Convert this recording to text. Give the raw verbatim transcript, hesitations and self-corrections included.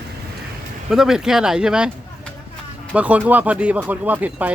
มันต้องเผ็ดแค่ไหนใช่ไหม บางคนก็ว่าพอดี บางคนก็ว่าเผ็ดไป